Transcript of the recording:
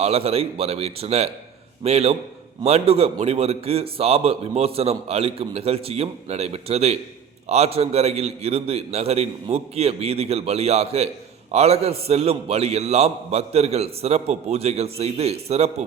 அழகரை வரவேற்றனர். மேலும் மண்டுக முனிவருக்கு சாப விமோசனம் அளிக்கும் நிகழ்ச்சியும் நடைபெற்றது. ஆற்றங்கரையில் இருந்து நகரின் முக்கிய வீதிகள் வழியாக அழகர் செல்லும் வழியெல்லாம் பக்தர்கள் சிறப்பு பூஜைகள் செய்து சிறப்பு